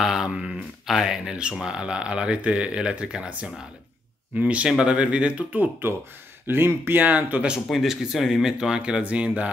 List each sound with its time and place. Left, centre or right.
0.0 s speech: centre
4.4 s speech: right
4.6 s speech: centre
5.5 s speech: right
6.4 s speech: right
7.0 s speech: right
7.7 s speech: centre; by 9.5 s right